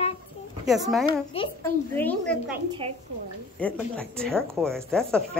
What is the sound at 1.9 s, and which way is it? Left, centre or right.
Speech, centre.